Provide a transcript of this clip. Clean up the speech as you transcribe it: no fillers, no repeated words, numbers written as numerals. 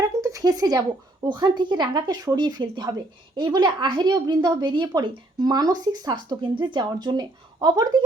কিন্তু ফেঁসে যাব, ওখান থেকে রাঙাকে সরিয়ে ফেলতে হবে। এই বলে আহেরি ও বৃন্দাও বেরিয়ে পড়ে মানসিক স্বাস্থ্যকেন্দ্রে যাওয়ার জন্যে। অপরদিকে।